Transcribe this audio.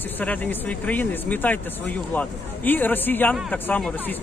Всередині своєї країни, змітайте свою владу. І росіян так само, російську.